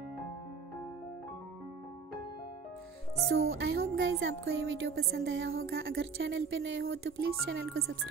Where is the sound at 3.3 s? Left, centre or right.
Right.